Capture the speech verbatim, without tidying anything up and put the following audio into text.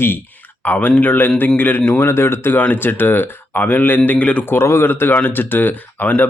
അവനിലുള്ള എന്തെങ്കിലും ഒരു ന്യൂനത എടുത്ത് കാണിച്ചിട്ട്, അവനിലുള്ള എന്തെങ്കിലും ഒരു കുറവ് എടുത്ത് കാണിച്ചിട്ട് അവന്റെ.